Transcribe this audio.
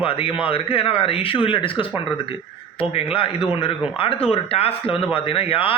அதிகமாக இருக்குது. ஏன்னா வேறு இஷ்யூ இல்லை டிஸ்கஸ் பண்ணுறதுக்கு. ஓகேங்களா? இது ஒன்று இருக்கும். அடுத்து ஒரு டாஸ்கில் வந்து பார்த்தீங்கன்னா யார்